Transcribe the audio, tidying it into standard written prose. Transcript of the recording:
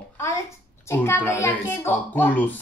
Ale ciekawe Ultra Race jakiego Oculus.